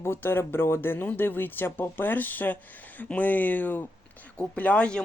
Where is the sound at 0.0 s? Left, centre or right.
Left.